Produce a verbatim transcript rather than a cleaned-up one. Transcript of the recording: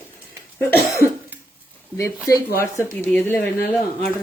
Website, WhatsApp, இது எதில் வேணாலும் ஆர்டர்.